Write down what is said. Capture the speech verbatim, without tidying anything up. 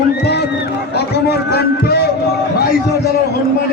সম্পদ, অসমৰ কণ্ঠ, ৰাইজৰ দলৰ সন্মানীয়।